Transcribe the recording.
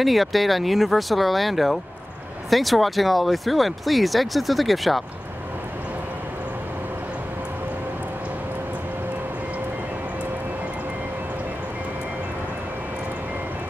Mini update on Universal Orlando. Thanks for watching all the way through, and please exit through the gift shop.